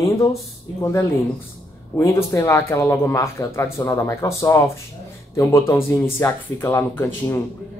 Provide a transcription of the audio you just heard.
Windows e quando é Linux. O Windows tem lá aquela logomarca tradicional da Microsoft, tem um botãozinho iniciar que fica lá no cantinho.